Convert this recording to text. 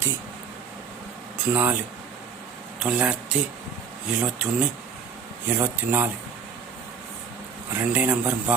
4 971 74 ரெண்டே நம்பர்.